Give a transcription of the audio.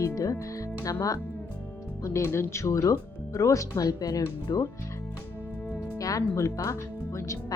ದೀದ್ ನಮ ಉಂದೆನ್ ಒಂಚೂರು ರೋಸ್ಟ್ ಮಲ್ಪೆರೆ ಉಂಡು. ಯಾನ್ ಮುಲ್ಪ ಒಂಜಿ.